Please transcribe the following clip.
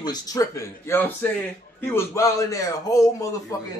Was tripping. You know what I'm saying? He was wilding that whole motherfucking.